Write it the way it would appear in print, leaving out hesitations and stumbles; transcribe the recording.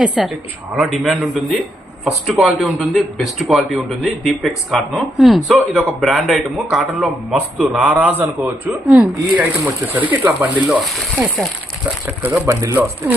Yes sir. చాలా demand ఉంటుంది, first quality ఉంటుంది, బెస్ట్ క్వాలిటీ ఉంటుంది దీపెక్స్ కాటన్. సో ఇది ఒక brand item, cotton లో మస్తు రారాజ్ అనుకోవచ్చు. ఈ ఐటమ్ వచ్చేసరికి ఇట్లా బండిల్లో వస్తుంది. Yes sir. చక్కగా బండిల్లో వస్తాయి.